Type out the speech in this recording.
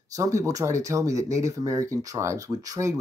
Some people try to tell me that Native American tribes would trade